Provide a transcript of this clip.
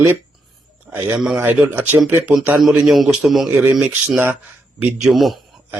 Left. Ayan, mga idol. At syempre, puntahan mo rin yung gusto mong i-remix na video mo.